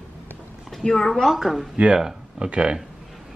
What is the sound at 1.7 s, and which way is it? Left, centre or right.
Speech, right.